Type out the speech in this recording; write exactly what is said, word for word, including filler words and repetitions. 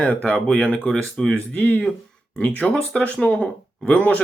Або я не користуюсь Дією. Нічого страшного. Ви можете.